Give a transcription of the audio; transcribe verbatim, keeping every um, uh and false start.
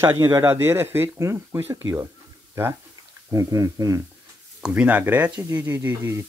Buchadinha verdadeira é feita com, com isso aqui, ó, tá? Com, com, com, com vinagrete de, de, de, de